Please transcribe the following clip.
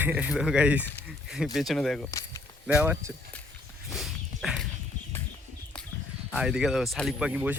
তো গাইস পেছনে দেখো, দেখা পাচ্ছে। আর এদিকে দেখো শালিক পাখি বসে।